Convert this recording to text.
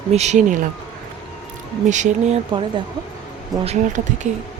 মিশিয়ে নিলাম। মিশিয়ে নেওয়ার পরে দেখো মশলাটা থেকে।